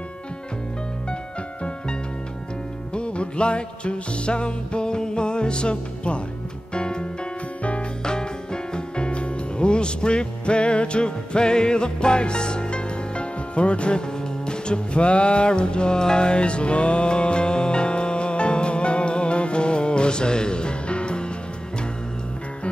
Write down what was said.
Who would like to sample my supply? Who's prepared to pay the price for a trip to paradise? Love for sale.